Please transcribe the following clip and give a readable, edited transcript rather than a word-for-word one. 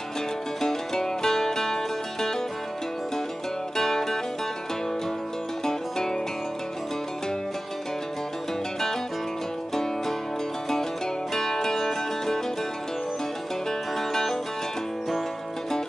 (no speech)